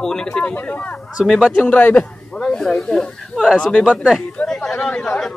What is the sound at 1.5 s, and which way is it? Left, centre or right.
Speech, left.